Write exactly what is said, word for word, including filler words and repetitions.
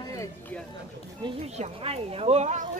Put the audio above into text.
你去想爱。